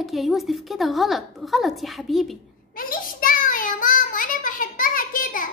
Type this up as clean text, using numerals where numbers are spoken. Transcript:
يا يوسف كده غلط غلط يا حبيبي. ماليش دعوة يا ماما، أنا بحبها كده.